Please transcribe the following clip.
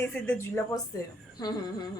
এই সাইডে ঝুলা পড়ছে। হুম হুম হুম।